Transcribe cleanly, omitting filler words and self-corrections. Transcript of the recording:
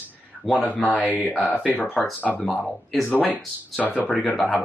One of my favorite parts of the model is the wings, so I feel pretty good about how